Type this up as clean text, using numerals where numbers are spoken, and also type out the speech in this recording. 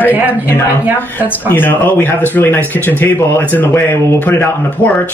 You know? Yeah, that's possible. You know, oh, we have this really nice kitchen table. It's in the way. Well, we'll put it out on the porch.